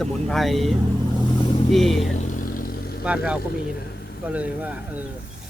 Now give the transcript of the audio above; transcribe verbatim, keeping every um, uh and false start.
สมุนไพร ที่ บ้านเราก็มีนะก็เลยว่า เออ